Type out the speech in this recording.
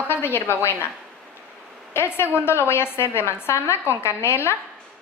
Hojas de hierbabuena. El segundo lo voy a hacer de manzana con canela.